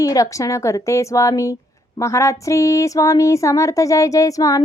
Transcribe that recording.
रक्षण करते स्वामी. महाराज श्री स्वामी समर्थ. जय जय स्वामी.